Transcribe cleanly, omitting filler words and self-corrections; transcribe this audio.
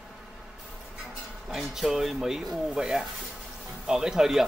Anh chơi mấy u vậy ạ? Ở cái thời điểm.